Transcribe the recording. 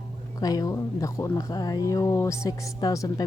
Kayo dako na kaayo, 6,500.